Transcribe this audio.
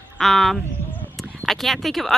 I can't think of